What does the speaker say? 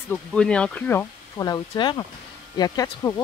Donc bonnet inclus hein, pour la hauteur. Et à 4 €,